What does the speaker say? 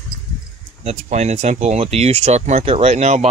That's plain and simple. And with the used truck market right now,